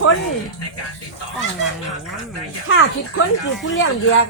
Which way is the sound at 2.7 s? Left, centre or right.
Left.